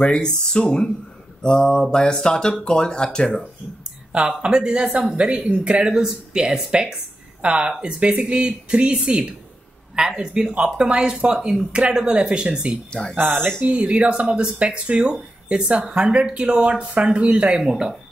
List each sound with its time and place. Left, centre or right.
0.0 s speech: left
4.4 s speech: centre
13.0 s speech: centre
13.6 s speech: right